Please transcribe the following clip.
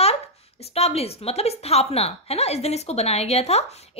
Established मतलब स्थापना, है ना, इस दिन इसको बनाया गया था।